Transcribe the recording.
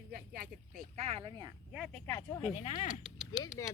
ยายจะเตะก้าแล้วเนี่ยยายเตะก้าโชว์ให้เลยนะ เด็ดแบบ